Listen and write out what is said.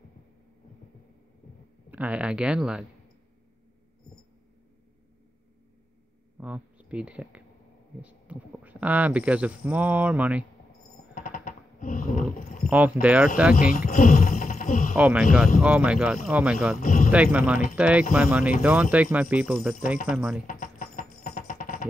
I again lag. Oh, speed hack. Yes, of course. Because of more money. Cool. Oh, they are attacking. Oh my god, oh my god, oh my god. Take my money, take my money. Don't take my people, but take my money.